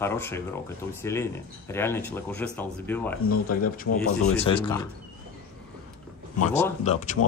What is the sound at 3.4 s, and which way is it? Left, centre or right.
Speech, left.